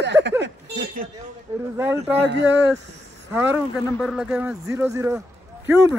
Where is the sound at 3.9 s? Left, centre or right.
Centre.